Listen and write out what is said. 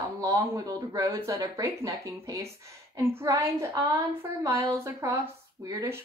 Down long wiggled roads at a breaknecking pace and grind on for miles across weirdish